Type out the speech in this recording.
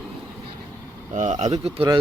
அதுக்கு பிறகு.